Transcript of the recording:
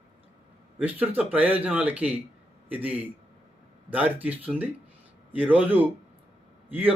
విస్తృత ప్రయోజనాలకి ఇది దారితీస్తుంది. ఈరోజు ఈ